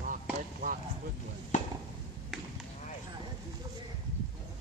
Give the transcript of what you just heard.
Quét quạt quét.